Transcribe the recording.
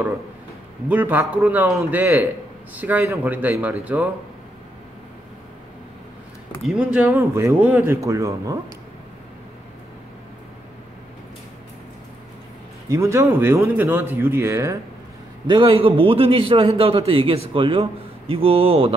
물 밖으로 나오는데 시간이 좀 걸린다 이 말이죠. 이 문장은 외워야 될걸요, 아마? 이 문장은 외우는 게 너한테 유리해. 내가 이거 모든 이시라 handout 할 때 얘기했을걸요? 이거.